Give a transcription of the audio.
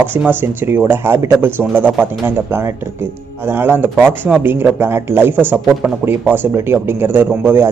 Proxima செஞ்சுரியோட habitable ஜோனில் தான் பார்த்தீங்கன்னா இந்த பிளானட் இருக்குது. அதனால் அந்த ப்ராக்சிமா பிங்கிற பிளானட் லைஃபை சப்போர்ட் பண்ணக்கூடிய பாசிபிலிட்டி அப்படிங்கிறது ரொம்பவே